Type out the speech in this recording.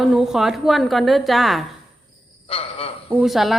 หนูขอทวนก่อนเด้อจ้า เออ เออ ปู่สาร